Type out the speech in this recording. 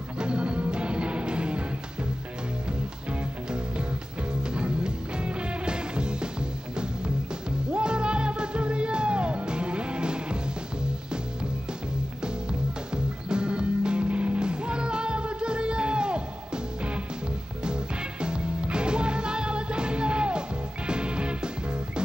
What did I ever do to you? What did I ever do to you? What did I ever do to you?